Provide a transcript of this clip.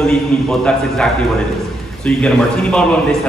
Believe me, but that's exactly what it is. So you get a martini bottle and this.